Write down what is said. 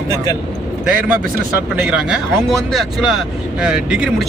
தைரியமாக business start பண்ணிக்கிறாங்க. அவங்க வந்து ஆக்சுவலாக டிகிரி முடிச்சு.